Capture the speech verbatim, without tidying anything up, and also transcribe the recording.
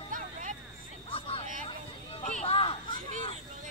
That ref. He cheated, bro.